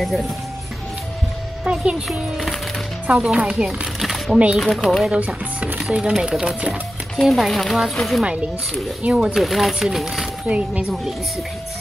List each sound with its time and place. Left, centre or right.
0.0 s speech: centre
1.6 s music: centre
3.1 s speech: centre
5.0 s speech: centre
7.2 s speech: centre
9.0 s speech: centre
9.3 s speech: centre
10.4 s speech: centre